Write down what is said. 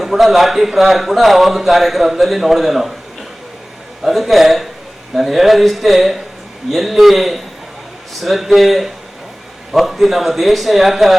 ಕೂಡ ಲಾಠಿ ಪ್ರಹಾರ ಕೂಡ ಆ ಒಂದು ಕಾರ್ಯಕ್ರಮದಲ್ಲಿ ನೋಡಿದೆ ನಾವು. ಅದಕ್ಕೆ ನಾನು ಹೇಳೋದಿಷ್ಟೇ, ಎಲ್ಲಿ ಶ್ರದ್ಧೆ ಭಕ್ತಿ ನಮ್ಮ ದೇಶ ಯಾಕ.